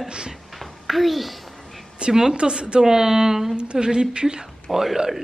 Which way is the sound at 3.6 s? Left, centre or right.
Right.